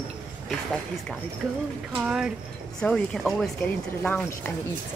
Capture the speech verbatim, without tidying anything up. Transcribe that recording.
Is that he's got a gold card, so you can always get into the lounge and eat.